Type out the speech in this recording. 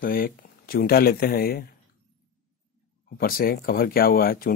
तो एक चिमटा लेते हैं, ये ऊपर से कवर किया हुआ है।